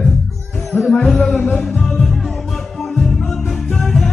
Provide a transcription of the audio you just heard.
మహిళలు.